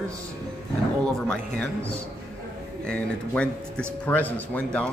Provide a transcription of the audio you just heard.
And all over my hands. And it went, this presence went down.